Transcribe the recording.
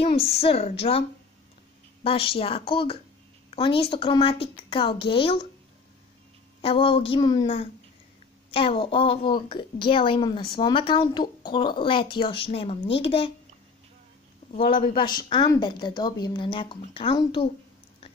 Imam Surgea, baš jakog. On je isto chromatic kao Gale. Evo ovog Gale-a imam na svom akauntu, Colette još nemam nigde. Voleo bi baš Amber da dobijem na nekom akauntu.